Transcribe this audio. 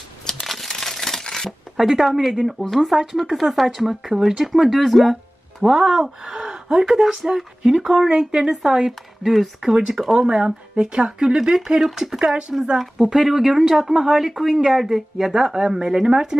Hadi tahmin edin, uzun saç mı kısa saç mı, kıvırcık mı düz mü? Wow! Arkadaşlar, unicorn renklerine sahip, düz, kıvırcık olmayan ve kahküllü bir peruk çıktı karşımıza. Bu peruğu görünce aklıma Harley Quinn geldi ya da Melanie Martinez.